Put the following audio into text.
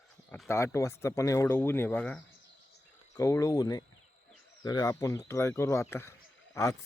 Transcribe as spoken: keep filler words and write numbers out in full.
आता आठ वाजता पण एवढं ऊन आहे बघा, कवळं ऊन आहे. तर आपण ट्राय करू आता आज.